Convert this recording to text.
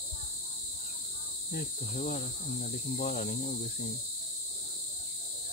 एक तो है बारहसिंगा, लेकिन बारह नहीं है, उगे।